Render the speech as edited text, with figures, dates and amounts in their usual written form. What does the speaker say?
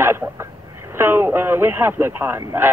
Network. So we have the time.